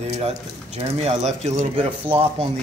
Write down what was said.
Dude, Jeremy, I left you a little bit of flop on the